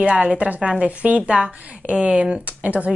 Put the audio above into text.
La letra es grandecita, entonces.